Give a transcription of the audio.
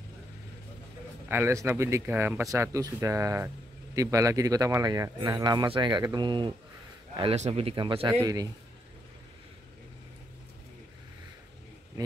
ALS Nopin 341 sudah tiba lagi di Kota Malang ya. Nah, lama saya nggak ketemu ALS Nopin 341 ini. Ini.